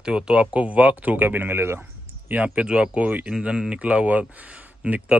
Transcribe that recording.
हो तो आपको walk through cabin मिलेगा। यहाँ पे जो आपको इंजन निकला हुआ निकता।